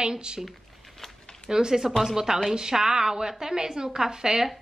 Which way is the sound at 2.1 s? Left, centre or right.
Centre.